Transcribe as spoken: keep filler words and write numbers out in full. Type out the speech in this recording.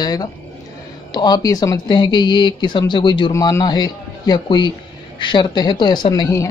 जाएगा। तो आप ये समझते हैं कि ये एक किस्म से कोई जुर्माना है या कोई शर्त है, तो ऐसा नहीं है।